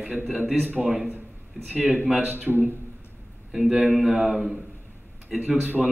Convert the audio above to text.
At this point, it's here, it matched 2, and then it looks for